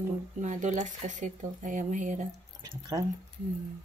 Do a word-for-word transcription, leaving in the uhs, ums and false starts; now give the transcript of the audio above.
Madulas kasi to, kaya mahirap. Saka. Hmm.